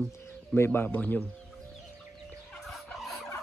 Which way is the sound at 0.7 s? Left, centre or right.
Left.